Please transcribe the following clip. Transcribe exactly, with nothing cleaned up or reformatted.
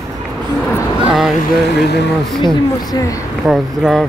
Ajde, vidimo se. Vidimo se. Pozdrav.